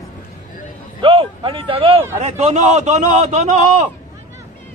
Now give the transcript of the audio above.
Go, Anita, go. अरे दोनों हो, दोनों हो, दोनों हो।